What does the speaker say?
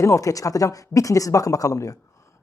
Ortaya çıkartacağım. Bitince siz bakın bakalım diyor.